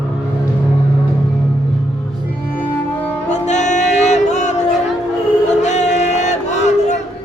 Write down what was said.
Vande Mataram, Vande Mataram.